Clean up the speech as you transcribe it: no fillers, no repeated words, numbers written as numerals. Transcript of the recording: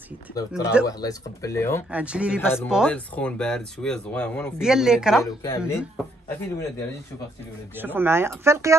التراويح الله يتقبل لهم. هاد جليليبه sport. الموديل سخون بارد شوية زوين. ديال ليكرا. كاملين. هاتي اللوينات ديالها، تشوف أختي اللوينات ديالها. شوفوا معايا فالقياس.